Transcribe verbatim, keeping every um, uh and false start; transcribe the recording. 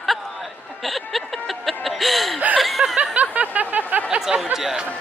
I told you.